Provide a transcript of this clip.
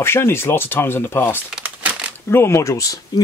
I've shown these lots of times in the past. LoRa modules. You can